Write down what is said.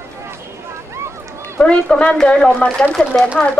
Parade Commander lawmman kan sem leh nghal.